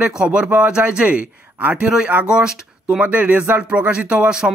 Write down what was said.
খবর পাওয়া যায় যে 18ই আগস্ট তোমাদের রেজাল্ট প্রকাশিত হওয়ার।